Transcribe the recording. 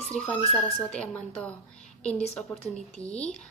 Rifani Saraswati Ermanto. In this opportunity,